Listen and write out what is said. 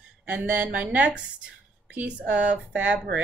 And then my next piece of fabric.